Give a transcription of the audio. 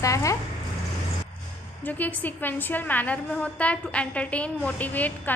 है, जो कि एक सीक्वेंशियल मैनर में होता है, to entertain, motivate,